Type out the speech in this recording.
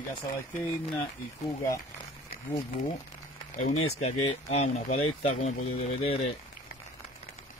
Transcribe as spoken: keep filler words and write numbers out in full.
Casa Valkane, il Kuga V V è un'esca che ha una paletta, come potete vedere.